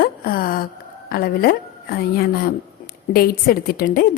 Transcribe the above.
അളവിൽ ഞാൻ ഡേറ്റ്സ് എടുത്തിട്ടുണ്ട്.